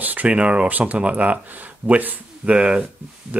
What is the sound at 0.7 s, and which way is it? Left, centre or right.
Speech, right.